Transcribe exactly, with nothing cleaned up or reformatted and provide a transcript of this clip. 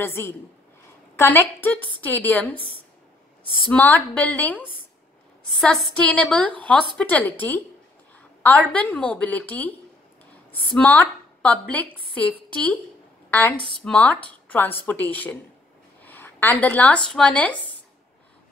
Brazil. Connected stadiums, smart buildings, sustainable hospitality, urban mobility, smart public safety and smart transportation. And the last one is